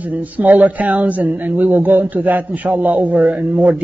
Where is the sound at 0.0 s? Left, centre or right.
Right.